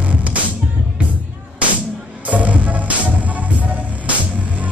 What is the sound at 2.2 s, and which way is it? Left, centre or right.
Music, right.